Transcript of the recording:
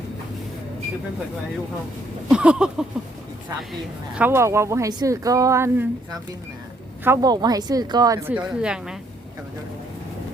ซื้อเป็นเผิดไว้ให้ลูกเขา อีก3 ปีข้างหน้า เขาบอกว่าบ่ให้ซื้อก่อน อีก3 ปีข้างหน้า เขาบอกว่าให้ซื้อก่อนซื้อเครื่องนะ กำลังจะ